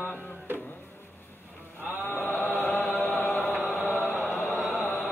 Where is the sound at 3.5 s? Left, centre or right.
Right.